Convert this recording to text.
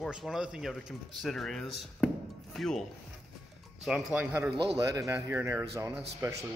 Of course, one other thing you have to consider is fuel. So I'm flying 100 low lead, and out here in Arizona, especially